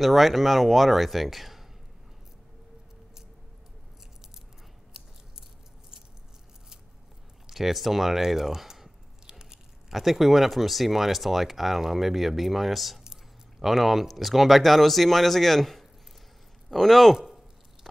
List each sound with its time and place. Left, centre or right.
0.0 s speech: centre
7.4 s speech: centre
9.2 s biting: centre
9.9 s speech: centre
13.0 s a sound: centre
13.7 s speech: centre